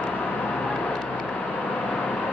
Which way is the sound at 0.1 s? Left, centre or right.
Left.